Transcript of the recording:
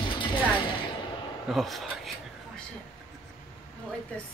Get out of here. Oh, fuck. Oh, shit. I don't like this.